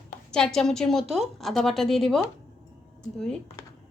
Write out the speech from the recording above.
4 চামচের মতো আদা বাটা দিয়ে দিব। 2।